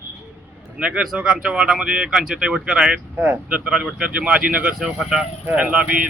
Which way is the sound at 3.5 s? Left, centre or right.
Right.